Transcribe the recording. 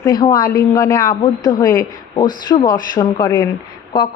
স্নেহ আলিঙ্গনে আবদ্ধ হয়ে অশ্রু বর্ষণ করেন।